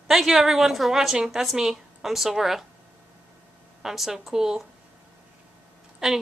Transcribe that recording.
Thank you everyone for watching. That's me. I'm Sora. I'm so cool.